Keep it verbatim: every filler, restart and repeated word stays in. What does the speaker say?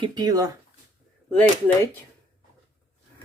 Кипіла ледь-ледь.